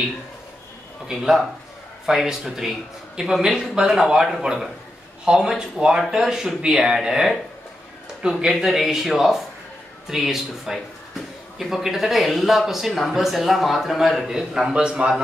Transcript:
ஓகேங்களா? 5:3. இப்போ மில்க்கு பதிலாக நான் வாட்டர் போட போகிறேன். How much water should be added to get the ratio of 3:5? இப்போ கிட்டத்தட்ட எல்லா கொஸ்டின் நம்பர்ஸ் எல்லாம் மாத்துற மாதிரி இருக்கு. நம்பர்ஸ் மாறினா.